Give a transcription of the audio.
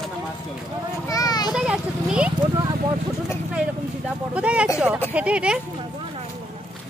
কোথায় যাচ্ছ তুমি? কোথায় যাচ্ছ হেঁটে হেঁটে?